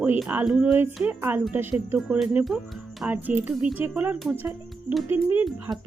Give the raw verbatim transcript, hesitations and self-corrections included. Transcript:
ওই আলু রয়েছে, আলুটা সেদ্ধ করে নেব। আর যেহেতু বিচে কলার মোচা, দু তিন মিনিট ভাপিয়ে।